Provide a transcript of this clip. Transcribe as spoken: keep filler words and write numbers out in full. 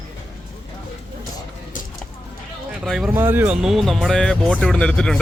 ഡ്രൈവർമാർ വന്നു, നമ്മുടെ ബോട്ട് ഇവിടെ നിന്ന് എടുത്തിട്ടുണ്ട്.